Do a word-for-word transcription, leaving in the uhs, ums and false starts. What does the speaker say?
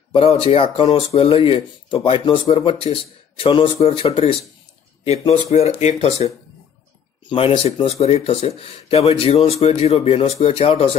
બરાબર છે? એ આખાનો સ્ક્વેર લઈએ તો પાંચનો સ્ક્વેર પચીસ, છનો સ્ક્વેર છત્રીસ, એકનો સ્ક્વેર એક થશે, માઇનસ એકનો સ્ક્વેર એક થશે. ત્યાં ભાઈ જીરોનો સ્ક્વેર જીરો, બેનો સ્ક્વેર ચાર થશે.